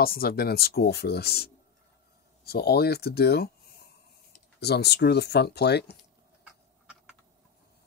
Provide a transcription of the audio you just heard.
Since I've been in school for this. So all you have to do is unscrew the front plate.